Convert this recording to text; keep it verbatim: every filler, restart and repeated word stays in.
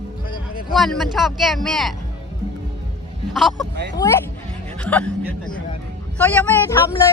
อ้วนมันชอบแกล้งแม่ เอาอุ้ย เขายังไม่ได้ทำเลย